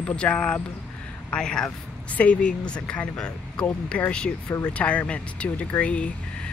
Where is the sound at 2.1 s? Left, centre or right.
Left.